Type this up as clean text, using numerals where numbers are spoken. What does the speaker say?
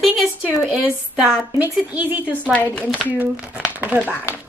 Thing is too is that it makes it easy to slide into the bag.